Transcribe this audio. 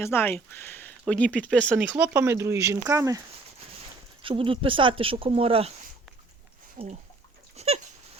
Не знаю. Одні підписані хлопами, другі жінками. Що будуть писати, що комора. О.